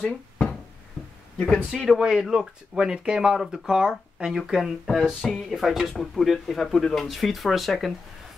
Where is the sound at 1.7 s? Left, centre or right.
Centre.